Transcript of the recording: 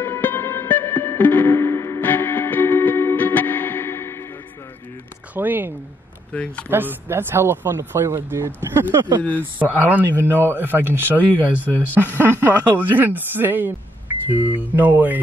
That's that, dude. It's clean. Thanks, bro. That's hella fun to play with, dude. It is. I don't even know if I can show you guys this. Miles, you're insane. Two. No way.